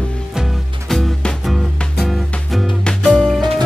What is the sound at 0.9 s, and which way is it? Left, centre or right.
Music, centre.